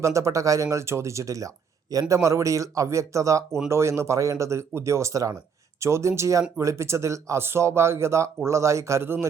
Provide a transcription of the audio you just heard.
ബന്ധപ്പെട്ട കാര്യങ്ങൾ ചോദിച്ചിട്ടില്ല. എന്റെ മറുപടിയിൽ അവ്യക്തത ഉണ്ടോ എന്ന് പറയേണ്ടത് ഉദ്യോഗസ്ഥരാണ്. ചോദ്യം ചെയ്യാൻ വിളിപ്പിച്ചതിൽ അസ്വാഭാവികത ഉള്ളതായി കരുതുന്നില്ല.